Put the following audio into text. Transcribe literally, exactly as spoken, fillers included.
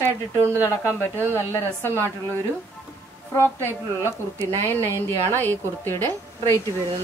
ആയിട്ട് ഇട്ടുകൊണ്ട് നടക്കാൻ പറ്റുന്ന നല്ല രസമായിട്ടുള്ള ഒരു ഫ്രോക്ക് ടൈപ്പിലുള്ള കുർത്തി. നയൻ നയൻറ്റി ആണ് ഈ കുർത്തിയുടെ റേറ്റ് വരുന്നത്.